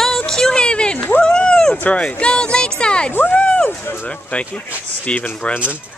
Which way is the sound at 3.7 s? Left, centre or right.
Left.